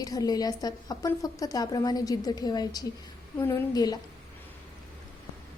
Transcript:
ठरलेल्या असतात, आपण फक्त त्याप्रमाणे जिद्द ठेवायची. म्हणून गेला.